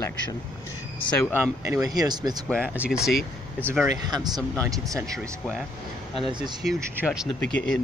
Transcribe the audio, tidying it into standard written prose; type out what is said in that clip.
Collection. So anyway, here's Smith Square. As you can see, it's a very handsome 19th century square, and there's this huge church in the